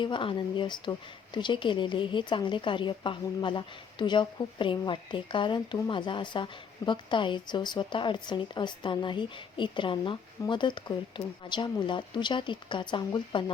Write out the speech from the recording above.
व आनंदी असतो. तुझे केलेले हे चांगले कार्य पाहून मला तुझ्यावर खूप प्रेम वाटते, कारण तू माझा असा भक्त आहेस जो स्वतः अडचणीत असतानाही इतरांना मदत करतो. माझ्या मुला, तुझ्यात इतका चांगुलपणा.